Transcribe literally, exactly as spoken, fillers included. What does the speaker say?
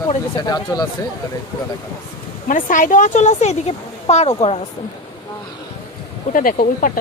পরে যেতে পারবে। আঁচল আছে আর এই পুরাটা কাজ আছে, মানে সাইডেও আঁচল আছে, এদিকে পাড়ও করা আছে। ওটা দেখো, ওই পাড়টা।